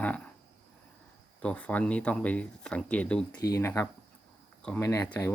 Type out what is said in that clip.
ตัวฟอนต์นี้ต้องไปสังเกตดูอีกทีนะครับ ก็ไม่แน่ใจ